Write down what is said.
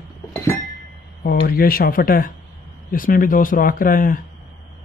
और ये शाफ्ट है, इसमें भी दो सुराख कराए हैं।